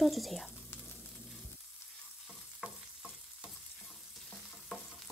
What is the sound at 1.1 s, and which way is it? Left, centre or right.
Frying, centre.